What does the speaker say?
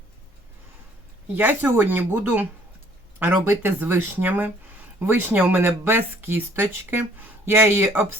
Я сьогодні буду робити з вишнями. Вишня у мене без кісточки. Я її